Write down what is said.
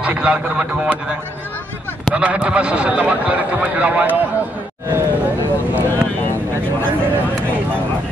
खिलाड़ी के टीम में मौजूद है। दोनों ही टीम में सुशील नामक खिलाड़ी टीम में जुड़ा हुआ है।